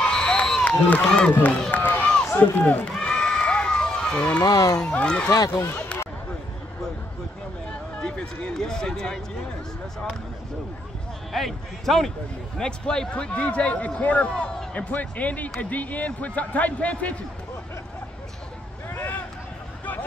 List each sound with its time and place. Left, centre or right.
0.0 s a sound: centre
0.7 s a man's voice: left
1.0 s speech: centre
1.7 s run: left
2.3 s a man's voice: left
3.0 s run: centre
4.4 s speech: left
4.7 s speech: centre
8.0 s speech: centre
11.3 s a man's voice: centre; by 17.2 s left
18.9 s vehicle: left
19.8 s a sound: left